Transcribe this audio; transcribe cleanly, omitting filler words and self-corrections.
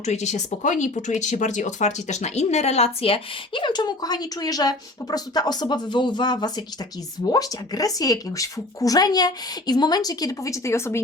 Poczujecie się spokojniej, poczujecie się bardziej otwarci też na inne relacje. Nie wiem czemu, kochani, czuję, że po prostu ta osoba wywoływała w Was jakiś taki złość, agresję, jakiegoś wkurzenie i w momencie, kiedy powiecie tej osobie